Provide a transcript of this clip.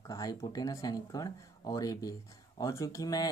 Hypotenuse यानी कर्ण और ए base. और चूंकि मैं